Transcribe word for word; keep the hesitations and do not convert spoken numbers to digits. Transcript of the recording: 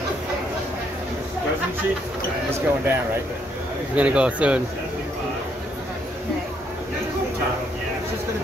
Doesn't she? It's going down, right? It's gonna go soon.